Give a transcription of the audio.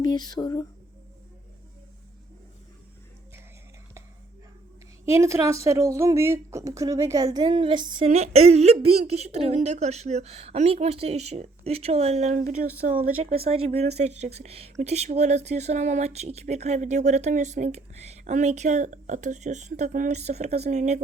Bir soru. Yeni transfer oldun. Büyük bir kulübe geldin ve seni 50 bin kişi tribünde karşılıyor. Ama ilk maçta 3 olayların birisi olacak ve sadece birini seçeceksin. Müthiş bir gol atıyorsun ama maç 2-1 kaybediyor. Gol atamıyorsun ama 2 atıyorsun. Takım 3-0 kazanıyor. Ne